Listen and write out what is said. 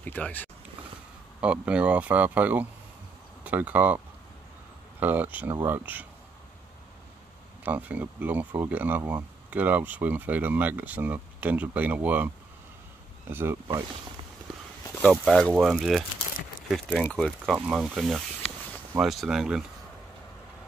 Happy days. I've been here half hour, people. Two carp, perch and a roach. Don't think it'll be long before we get another one. Good old swim feeder, maggots and a dendrobaena worm as a bait. Got a bag of worms here, 15 quid, can't moan, can you? Most of angling.